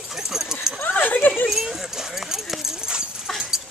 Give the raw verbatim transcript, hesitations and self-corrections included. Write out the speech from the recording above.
Hi, baby. Hi, baby.